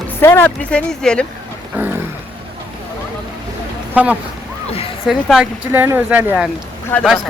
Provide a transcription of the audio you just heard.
Sen at bir seni izleyelim. Tamam. Senin takipçilerine özel yani. Hadi Başka.